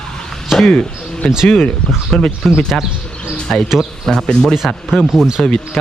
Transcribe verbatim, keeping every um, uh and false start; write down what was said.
ชื่อเป็นชื่อเพิ่นไปเพิ่งไปจัด ไอ้จดนะครับ เป็นบริษัทเพิ่มพูนเซอร์วิส